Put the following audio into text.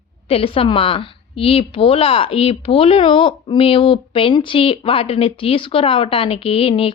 తెలుసమ్మా, ఈ పూలను మేము పెంచి వాటిని తీసుకురావటానికి నీ.